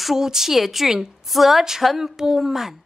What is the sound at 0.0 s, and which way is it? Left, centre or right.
A woman's voice, centre.